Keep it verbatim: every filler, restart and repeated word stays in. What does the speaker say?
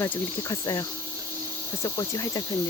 가지고 이렇게 컸어요. 벌써 꽃이 활짝 폈네요.